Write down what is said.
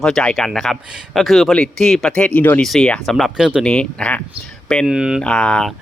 เข้าใจกันนะครับ ก็คือผลิตที่ประเทศอินโดนีเซียสำหรับเครื่องตัวนี้นะฮะเป็น